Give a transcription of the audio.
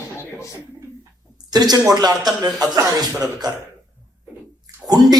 திருச்செங்கோட்டில் அர்த்தநாரீஸ்வரர் இருக்கார். ஹுண்டி.